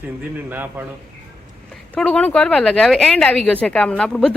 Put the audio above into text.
સિંધીને ના પાડો. થોડું ઘણું કરવા લગે. હવે એન્ડ આવી ગયો છે કામનો આપણું બધું.